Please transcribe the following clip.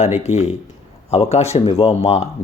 దానికి అవకాశం ఇవ్వమ్మా.